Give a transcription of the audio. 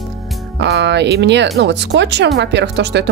И мне, ну вот скотчем, во-первых, то, что это